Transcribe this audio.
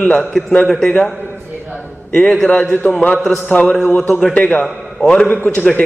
कितना घटेगा? एक राजू तो मात्र स्थावर है, वो तो घटेगा, और भी कुछ घटेगा।